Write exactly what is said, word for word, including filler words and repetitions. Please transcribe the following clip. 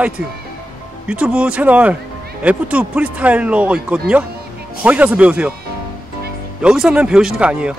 사이트, 유튜브 채널 에프투 프리스타일러 있거든요. 거기 가서 배우세요. 여기서는 배우시는 거 아니에요.